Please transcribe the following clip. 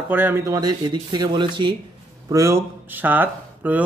তারপরে আমি তোমাদের এদিক থেকে বলেছি প্রয়োগ 7, প্রয়োগ।